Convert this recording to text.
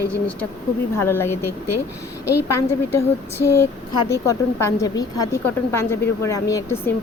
এই জিনিসটা খুবই ভালো লাগে দেখতে। এই পাঞ্জাবিটা হচ্ছে খাদি কটন পাঞ্জাবি। খাদি কটন পাঞ্জাবির উপরে আমি একটা সিম্পল।